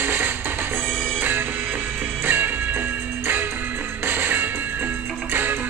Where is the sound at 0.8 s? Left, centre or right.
Centre.